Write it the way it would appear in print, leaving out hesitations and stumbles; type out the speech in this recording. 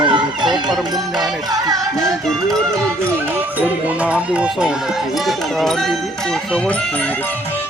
ഉത്സവപ്പറമ്പിൽ ഞാൻ എത്തി. ഇത് മൂന്നാം ദിവസമാണ്. 8-ാം തീയതി ഉത്സവം തീരും.